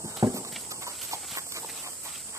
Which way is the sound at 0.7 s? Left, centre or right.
Right.